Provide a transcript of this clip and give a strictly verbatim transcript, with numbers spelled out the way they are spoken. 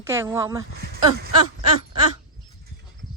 แกงวอกมา เออเออเออเออ.